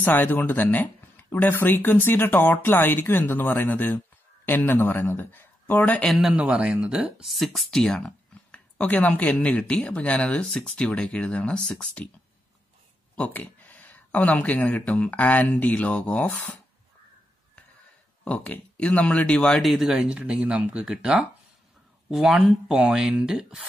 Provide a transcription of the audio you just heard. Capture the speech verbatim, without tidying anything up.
ആയതുകൊണ്ട് തന്നെ ഇവിടെ ഫ്രീക്വൻസിയുടെ ടോട്ടൽ ആയിരിക്കും എന്തെന്ന് പറയുന്നത്, എൻ എന്ന് പറയുന്നത്. അപ്പോൾ ഇവിടെ എൻ എന്ന് പറയുന്നത് സിക്സ്റ്റി ആണ്. ഓക്കെ, നമുക്ക് എൻ കിട്ടി. അപ്പോൾ ഞാനത് സിക്സ്റ്റി ഇവിടേക്ക് എഴുതുകയാണ്, സിക്സ്റ്റി. ഓക്കെ, അപ്പോൾ നമുക്ക് എങ്ങനെ കിട്ടും? Anti log of, okay, ഇത് നമ്മൾ ഡിവൈഡ് ചെയ്ത് കഴിഞ്ഞിട്ടുണ്ടെങ്കിൽ നമുക്ക് കിട്ടുക വൺ പോയിന്റ്.